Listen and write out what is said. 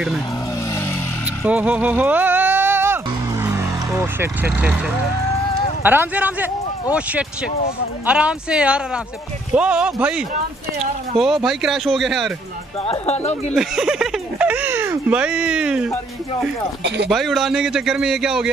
में। ओ हो, ओ shit shit shit shit, आराम से आराम से, ओ शिट शिट, आराम से यार, आराम से। ओ भाई, ओ भाई क्रैश हो गया यार। भाई भाई उड़ाने के चक्कर में ये क्या हो गया?